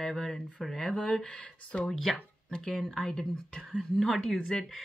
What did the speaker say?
And forever. So yeah, again, I didn't not use it.